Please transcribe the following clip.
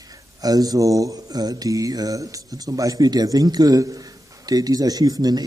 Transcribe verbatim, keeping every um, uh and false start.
Also äh, die, äh, zum Beispiel der Winkel der, dieser schiefenden